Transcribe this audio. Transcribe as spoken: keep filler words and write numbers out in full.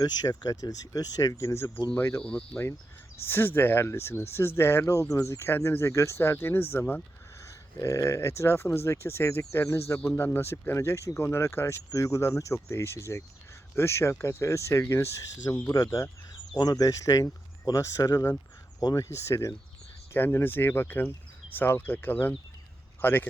Öz şefkatinizi, öz sevginizi bulmayı da unutmayın. Siz değerlisiniz. Siz değerli olduğunuzu kendinize gösterdiğiniz zaman etrafınızdaki sevdikleriniz de bundan nasiplenecek. Çünkü onlara karşı duygularınız çok değişecek. Öz şefkat ve öz sevginiz sizin burada. Onu besleyin, ona sarılın, onu hissedin. Kendinize iyi bakın, sağlıkla kalın, hareket.